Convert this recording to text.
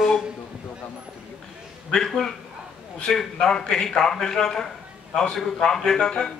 बिल्कुल उसे ना कहीं काम मिल रहा था, ना उसे कोई काम देता था।